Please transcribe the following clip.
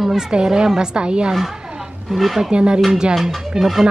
Monstera yan. Basta ayan. Nilipat niya na rin dyan. Pinupunasan.